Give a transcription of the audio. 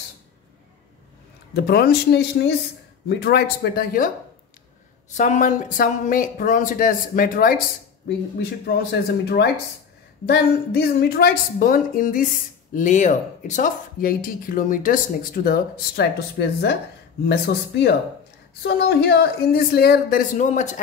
The pronunciation is meteorites better here. Some may pronounce it as meteorites. We should pronounce it as a meteorites. Then these meteorites burn in this layer. It's of 80 kilometers next to the stratosphere is the mesosphere. So now here in this layer there is no much